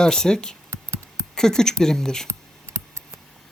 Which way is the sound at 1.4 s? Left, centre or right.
Centre.